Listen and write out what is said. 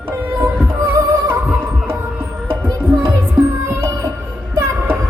หลวงพ่อของผมที่เคยใช้ กัน